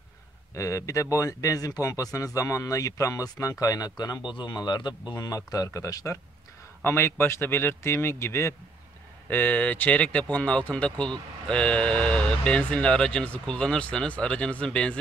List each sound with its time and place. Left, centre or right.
0.6 s speech: left
4.5 s speech: left
5.2 s speech: left
6.8 s speech: left
9.3 s speech: left